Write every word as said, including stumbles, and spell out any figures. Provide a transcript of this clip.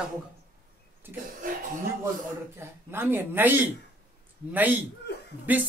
होगा, ठीक है। New world order क्या है? नाम ही है नई नई विश्व।